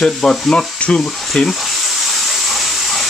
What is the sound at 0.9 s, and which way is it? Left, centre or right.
Speech, left.